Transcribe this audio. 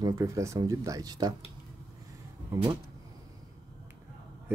Uma perfuração de Diet, tá? Vamos lá?